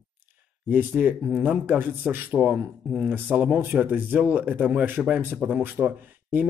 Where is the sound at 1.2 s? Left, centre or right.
Right.